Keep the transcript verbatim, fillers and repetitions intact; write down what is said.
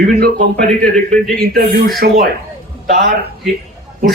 বিভিন্ন কোম্পানিতে দেখবেন যে ইন্টারভিউর সময় তার।